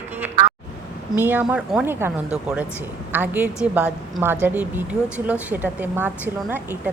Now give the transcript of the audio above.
মেয়ে আমার অনেক আনন্দ করেছে। আগের যে মাজারের ভিডিও ছিল সেটাতে মা ছিল না, এটা।